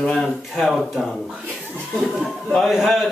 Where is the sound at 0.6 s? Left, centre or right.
Centre.